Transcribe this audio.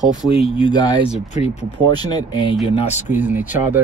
Hopefully you guys are pretty proportionate and you're not squeezing each other.